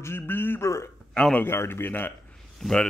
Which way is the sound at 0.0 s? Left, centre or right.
Centre.